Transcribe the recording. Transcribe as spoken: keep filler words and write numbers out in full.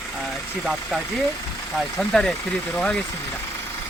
아, 집 앞까지 잘 전달해 드리도록 하겠습니다.